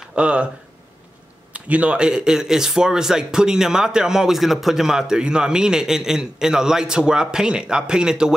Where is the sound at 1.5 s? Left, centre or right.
Right.